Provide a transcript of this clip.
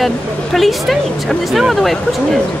Police state. I mean, there's no other way of putting it.